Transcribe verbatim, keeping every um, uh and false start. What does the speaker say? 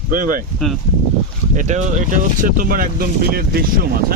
রহিম ভাই, হুম। এটা এটা হচ্ছে তোমার একদম বিলের দেশীয় মাছ।